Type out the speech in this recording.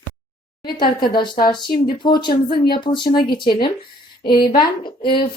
Evet arkadaşlar, şimdi poğaçamızın yapılışına geçelim. Ben